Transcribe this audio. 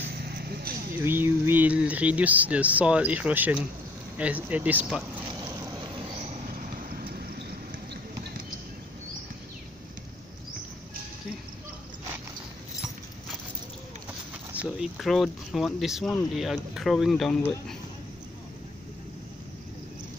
We will reduce the soil erosion as at this part. Okay. So it growed this one, they are growing downward.